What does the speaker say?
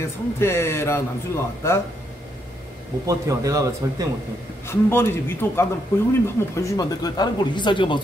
성태랑 남순이가 왔다? 못 버텨. 내가 절대 못해. 한 번 이제 위통 깐다면 형님 한번 봐주시면 안 될까요? 다른 걸로 24시간 막.